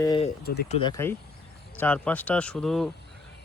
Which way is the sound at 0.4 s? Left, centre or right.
Left.